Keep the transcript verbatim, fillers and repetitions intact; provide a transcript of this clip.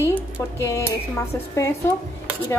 Porque es más espeso y le